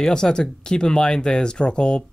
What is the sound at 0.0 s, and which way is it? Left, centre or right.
Speech, left.